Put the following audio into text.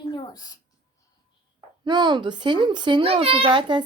Ne oldu? Senin olsun zaten.